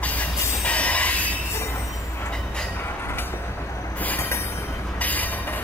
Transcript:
(no speech)